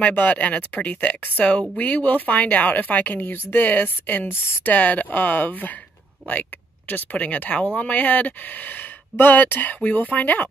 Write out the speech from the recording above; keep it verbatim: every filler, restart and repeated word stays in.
My butt, and it's pretty thick. So we will find out if I can use this instead of like just putting a towel on my head, but we will find out.